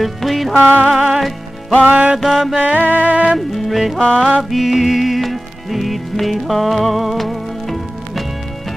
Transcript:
Sweetheart, for the memory of you leads me home.